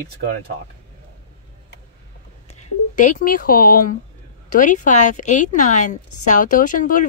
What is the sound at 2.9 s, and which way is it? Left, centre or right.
A woman's voice, left.